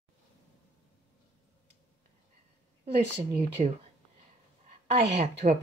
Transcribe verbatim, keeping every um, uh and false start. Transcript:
Listen, you two. I have to